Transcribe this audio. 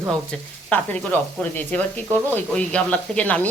ধোয়া উঠছে, তাড়াতাড়ি করে অফ করে দিয়েছি। এবার কী করবো, ওই গামলার থেকে নামিয়ে।